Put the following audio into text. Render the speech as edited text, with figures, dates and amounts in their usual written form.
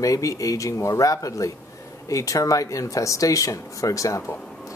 May be aging more rapidly, a termite infestation, for example.